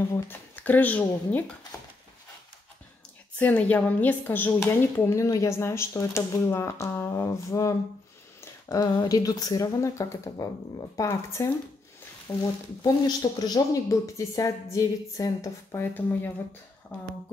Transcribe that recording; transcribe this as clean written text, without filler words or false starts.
Вот. Крыжовник. Цены я вам не скажу, я не помню, но я знаю, что это было редуцировано, как это, по акциям. Вот. Помню, что крыжовник был 59 центов, поэтому я вот.